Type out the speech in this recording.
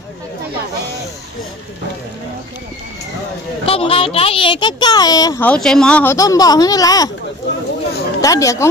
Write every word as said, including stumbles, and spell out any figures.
Không ngay trái gì cái cái hậu chạy mà hậu tôm bò hết lại. Trái địa con.